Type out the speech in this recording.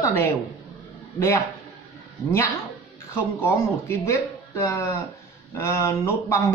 Là đều, đẹp, nhẵn, không có một cái vết nốt băm.